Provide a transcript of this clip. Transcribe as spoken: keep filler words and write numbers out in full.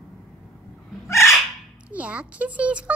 Yeah, kisses for.